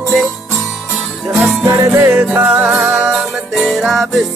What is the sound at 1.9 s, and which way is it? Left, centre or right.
Music, right.